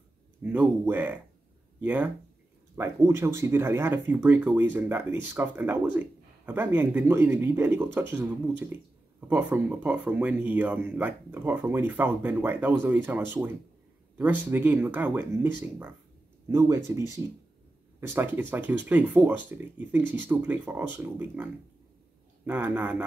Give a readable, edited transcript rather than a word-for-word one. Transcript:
Nowhere. Yeah? Like, all Chelsea did, they had a few breakaways and that they scuffed, and that was it. Aubameyang did not even, he barely got touches of the ball today. Apart from when he fouled Ben White, that was the only time I saw him. The rest of the game, the guy went missing, bruv. Nowhere to be seen. It's like he was playing for us today. He thinks he's still playing for Arsenal, big man. Nah.